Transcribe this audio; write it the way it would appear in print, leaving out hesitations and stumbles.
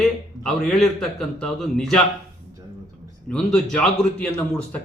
ಅವ್ರು ಹೇಳಿರ್ತಕ್ಕಂಥದ್ದು ನಿಜ. ಒಂದು ಜಾಗೃತಿಯನ್ನು ಮೂಡಿಸ್ತಕ್ಕ.